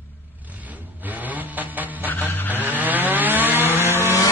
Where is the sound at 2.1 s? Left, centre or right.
Left.